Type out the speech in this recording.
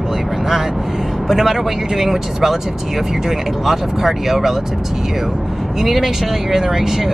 Believer in that. But no matter what you're doing, which is relative to you, if you're doing a lot of cardio relative to you, you need to make sure that you're in the right shoe.